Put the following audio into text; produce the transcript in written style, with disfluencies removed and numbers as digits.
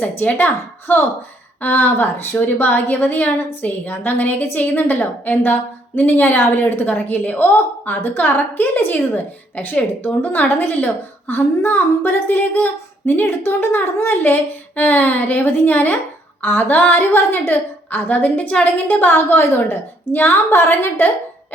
സച്ചിയേട്ടാ, ഹോ, ആ വർഷം ഒരു ഭാഗ്യവതിയാണ്. ശ്രീകാന്ത് അങ്ങനെയൊക്കെ ചെയ്യുന്നുണ്ടല്ലോ. എന്താ നിന്നെ ഞാൻ രാവിലെ എടുത്ത് കറക്കിയില്ലേ? ഓ, അത് കറക്കിയല്ലേ ചെയ്തത്, പക്ഷെ എടുത്തോണ്ട് നടന്നില്ലല്ലോ. അന്ന് അമ്പലത്തിലേക്ക് നിന്നെ എടുത്തോണ്ട് നടന്നതല്ലേ രേവതി ഞാന്. അതാര് പറഞ്ഞിട്ട്? അതതിന്റെ ചടങ്ങിന്റെ ഭാഗമായതുകൊണ്ട് ഞാൻ പറഞ്ഞിട്ട്.